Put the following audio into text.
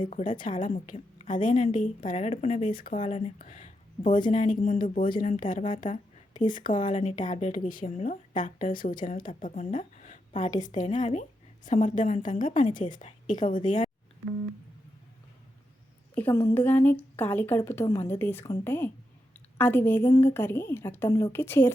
కూడా చాలా ముఖ్యం. అదేనండి, పరగడుపున వేసుకోవాలని, భోజనానికి ముందు, భోజనం తర్వాత తీసుకోవాలని టాబ్లెట్ విషయంలో డాక్టర్ సూచనలు తప్పకుండా పాటిస్తేనే అవి సమర్థవంతంగా పనిచేస్తాయి. ఇక ముందుగానే ఖాళీ కడుపుతో మందు తీసుకుంటే అది వేగంగా కరిగి రక్తంలోకి చేరుతుంది.